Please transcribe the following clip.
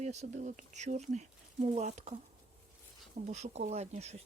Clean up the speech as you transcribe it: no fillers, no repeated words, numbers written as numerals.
Я садила тут чорний мулатка або шоколадні щось.